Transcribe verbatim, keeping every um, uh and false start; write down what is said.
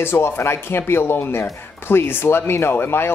Is off and I can't be alone there. Please let me know. Am I